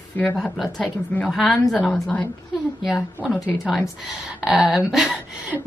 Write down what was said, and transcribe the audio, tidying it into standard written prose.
You ever had blood taken from your hands? And I was like, yeah, one or two times.